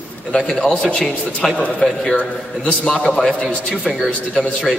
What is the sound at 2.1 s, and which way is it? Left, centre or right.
Speech, left.